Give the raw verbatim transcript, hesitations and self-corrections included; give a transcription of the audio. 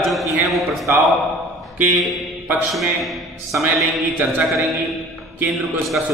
राज्यों की हैं वो प्रस्ताव के पक्ष में समय लेंगी, चर्चा करेंगी, केंद्र को इसका।